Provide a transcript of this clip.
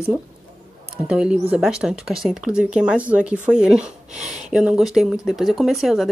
Então, ele usa bastante o castanhete. Inclusive, quem mais usou aqui foi ele. Eu não gostei muito depois. Eu comecei a usar.